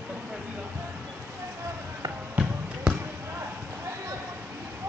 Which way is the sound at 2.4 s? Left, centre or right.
Right.